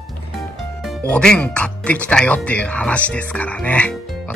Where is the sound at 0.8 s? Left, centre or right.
Centre.